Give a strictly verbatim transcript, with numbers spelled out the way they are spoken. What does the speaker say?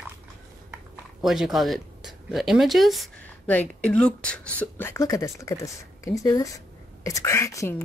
what do you call it, the images. Like it looked so, like, look at this, look at this. Can you see this? It's cracking.